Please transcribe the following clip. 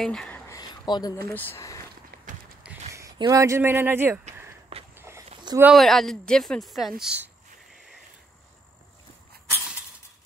All the numbers. You know, I just made an idea. Throw it at a different fence.